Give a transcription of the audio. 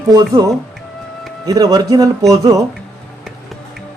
Pose, ಇದರ original pose.